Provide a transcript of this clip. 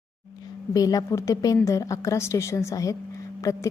बेलापूर ते पेंधर 11 स्टेशन्स आहेत. प्रत्येक.